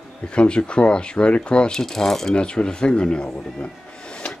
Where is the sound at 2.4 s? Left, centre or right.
Centre.